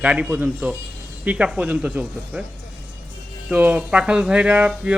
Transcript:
গাড়ি পর্যন্ত, pick up পর্যন্ত চলতেছে। তো পাখাল ভাইরা, প্রিয়।